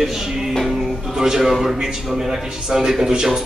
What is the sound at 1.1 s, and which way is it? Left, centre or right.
A man's voice, centre.